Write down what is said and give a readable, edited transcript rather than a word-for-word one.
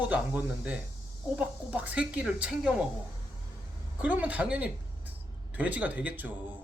안 걷는데 꼬박꼬박 세 끼를 챙겨 먹어. 그러면 당연히 돼지가 되겠죠.